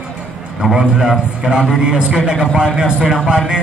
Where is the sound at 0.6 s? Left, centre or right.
Centre.